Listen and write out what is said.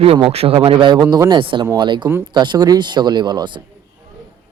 প্রিয় মৎস্য খামারি ভাই বন্ধুগণ, আসসালামু আলাইকুম। তো আশা করি সকলেই ভালো আছেন।